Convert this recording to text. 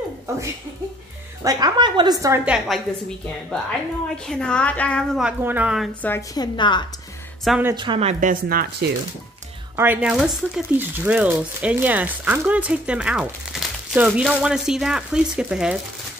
Okay. Like, I might want to start that like this weekend, but I know I cannot. I have a lot going on, so I cannot. So I'm going to try my best not to. All right, now let's look at these drills. And yes, I'm going to take them out. So if you don't want to see that, please skip ahead.